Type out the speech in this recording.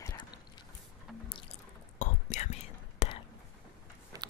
Ovviamente.